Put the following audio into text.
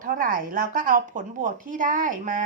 เท่าไหร่ เราก็เอาผลบวกที่ได้มา